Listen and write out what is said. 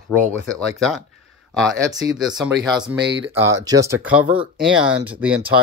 Roll with it like that. Etsy, that somebody has made just a cover and the entire